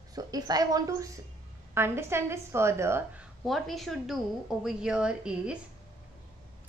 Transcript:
So if I want to understand this further, what we should do over here is,